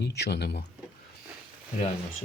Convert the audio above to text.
Нічого нема. Реально все.